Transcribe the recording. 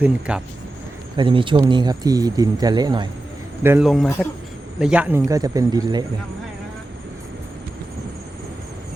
ขึ้นกลับ ก็จะมีช่วงนี้ครับที่ดินจะเละหน่อย เดินลงมาสักระยะหนึ่งก็จะเป็นดินเละเลย